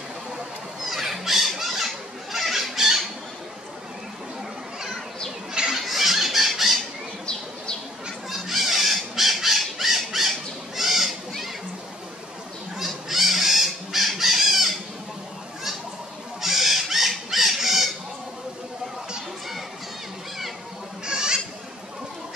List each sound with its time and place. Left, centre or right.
0.8 s squawk: centre
2.3 s chicken: centre
5.5 s a sound: right
5.8 s a sound: centre
8.3 s squawk: centre
10.8 s a sound: centre
12.7 s chicken: centre
16.3 s owl: centre
17.3 s chicken: centre
21.0 s bleat: right